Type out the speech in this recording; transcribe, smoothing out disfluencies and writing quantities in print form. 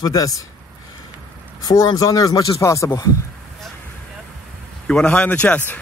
With this. Forearms on there as much as possible. You want to high on the chest.